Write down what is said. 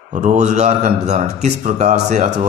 रोजगार का निर्धारण, किस प्रकार से अर्थव्यवस्था।